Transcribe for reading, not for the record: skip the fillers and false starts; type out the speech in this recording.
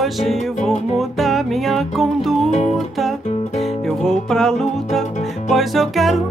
Hoje vou mudar minha conduta. Eu vou pra luta, pois eu quero.